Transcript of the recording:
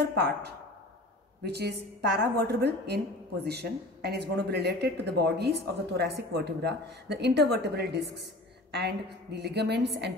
Part which is paravertebral in position and is going to be related to the bodies of the thoracic vertebra, the intervertebral discs and the ligaments and